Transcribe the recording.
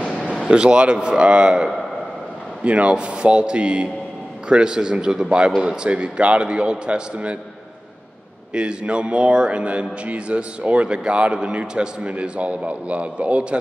There's a lot of faulty criticisms of the Bible that say the God of the Old Testament is no more, and then Jesus or the God of the New Testament is all about love. The Old